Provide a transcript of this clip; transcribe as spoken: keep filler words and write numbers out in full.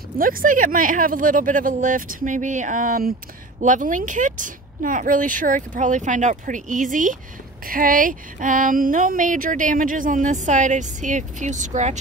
Looks like it might have a little bit of a lift, maybe um, leveling kit. Not really sure. I could probably find out pretty easy. Okay, um, no major damages on this side. I see a few scratches.